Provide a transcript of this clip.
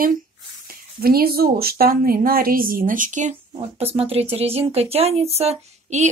Внизу штаны на резиночке. Вот посмотрите, резинка тянется и